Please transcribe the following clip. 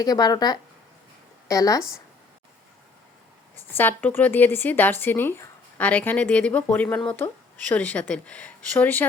থেকে 12টা এলাচ, 4 টুকরো দিয়ে দিছি দারচিনি, আর এখানে দিয়ে দিব পরিমাণ মতো সরিষা তেল। সরিষা।